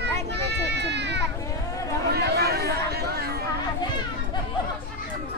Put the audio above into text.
Ini cemburu tapi.